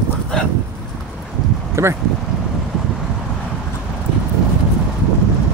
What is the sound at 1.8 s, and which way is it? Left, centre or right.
Speech, right.